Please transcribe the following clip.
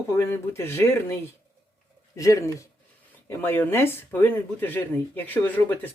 Повинен бути жирний. Жирний майонез повинен бути жирний. Якщо ви зробите з